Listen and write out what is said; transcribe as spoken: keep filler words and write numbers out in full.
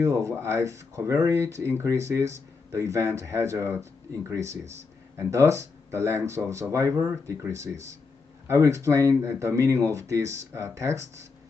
Of ith covariate increases, the event hazard increases, and thus the length of survival decreases. I will explain the meaning of this uh, text.